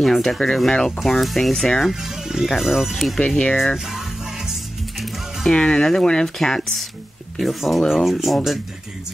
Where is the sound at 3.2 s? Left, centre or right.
Left.